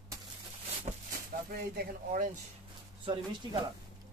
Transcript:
তারপরে এই দেখেন অরেঞ্জ, সরি মিষ্টি কালার।